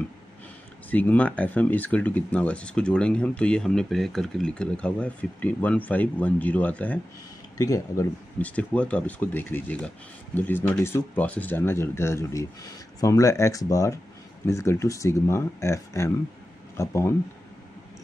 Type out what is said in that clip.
Sigma FM equal to कितना होगा, इसको जोड़ेंगे हम तो ये हमने पहले करके लिख रखा हुआ है 151510 आता है, ठीक है। अगर मिस्टेक हुआ तो आप इसको देख लीजिएगा, that is not issue, process जानना ज़्यादा जरूरी है। Formula x bar is equal to sigma FM upon।